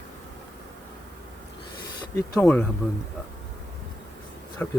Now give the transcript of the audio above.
이 통을 한번 살펴.